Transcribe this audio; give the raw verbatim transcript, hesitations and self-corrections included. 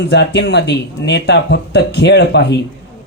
जातींमध्ये नेता फक्त खेळ पाही.